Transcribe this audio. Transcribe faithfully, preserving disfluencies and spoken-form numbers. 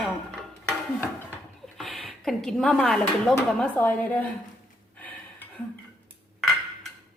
น้อง คันกินมาม่าแล้วเป็นลมก็มาซอยได้เด้อ